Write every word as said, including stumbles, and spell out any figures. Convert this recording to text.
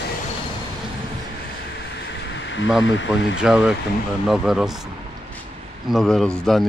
Mamy poniedziałek, nowe, roz, nowe rozdanie.